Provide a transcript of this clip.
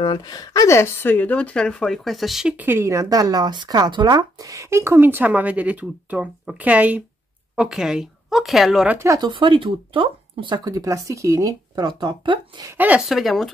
Adesso io devo tirare fuori questa shakerina dalla scatola e incominciamo a vedere tutto, ok? Ok, allora ho tirato fuori tutto, un sacco di plastichini, però top. E adesso vediamo.